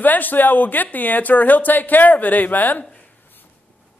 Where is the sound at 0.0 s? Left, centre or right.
Left.